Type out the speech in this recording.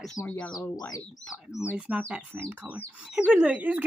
It's more yellow, white. It's not that same color. But look, it's